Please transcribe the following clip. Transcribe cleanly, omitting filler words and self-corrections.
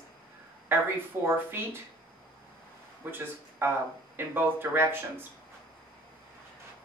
Every 4 feet, which is in both directions.